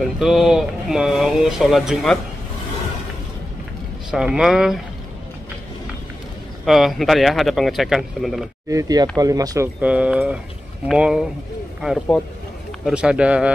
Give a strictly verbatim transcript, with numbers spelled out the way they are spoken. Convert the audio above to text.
Untuk mau sholat Jumat sama uh, ntar ya ada pengecekan teman-teman. Jadi tiap kali masuk ke mall, airport harus ada.